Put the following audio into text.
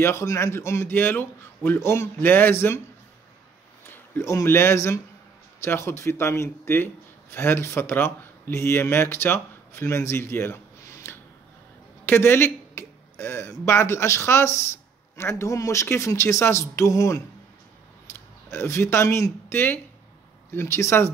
ياخذ من عند الام ديالو، والام لازم تاخذ vitamine D في هذه الفترة اللي هي ماكته في المنزل ديالها. كذلك بعض الأشخاص عندهم مشكل في امتصاص الدهون، vitamine D الامتصاص.